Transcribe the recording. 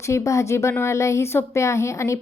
भाजी बनवायलाही सोपे आहे आणि.